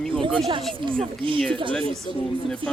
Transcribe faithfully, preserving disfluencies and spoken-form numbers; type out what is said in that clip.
Miło gościć w gminie Lelis u pana.